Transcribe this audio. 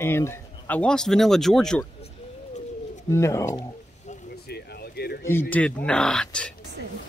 And I lost Vanilla George. No. He did not.